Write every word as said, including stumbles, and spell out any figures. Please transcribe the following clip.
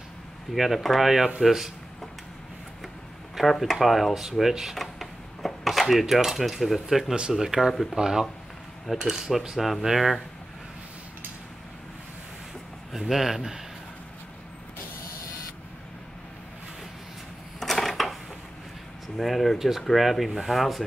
You gotta pry up this carpet pile switch. This is the adjustment for the thickness of the carpet pile. That just slips on there. And then it's a matter of just grabbing the housing.